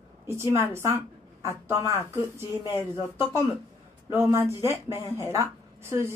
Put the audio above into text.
103@gmail.com、ローマ字でメンヘラ、数字。